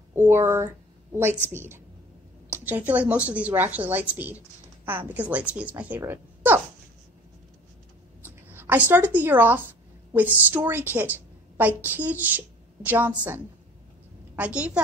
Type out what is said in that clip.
Or Lightspeed, which I feel like most of these were actually Lightspeed, because Lightspeed is my favorite. So, I started the year off with Story Kit by Kij Johnson. I gave that